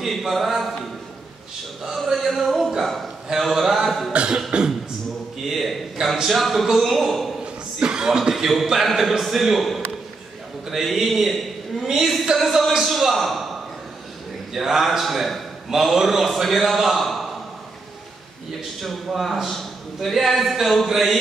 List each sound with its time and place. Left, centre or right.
0.1 s a man's voice: centre
2.0 s music: centre
3.3 s a man's voice: centre
4.1 s beatboxing: right
5.4 s a sound: centre
6.2 s a man's voice: centre
7.8 s a man's voice: centre
14.5 s a man's voice: centre
18.8 s a man's voice: centre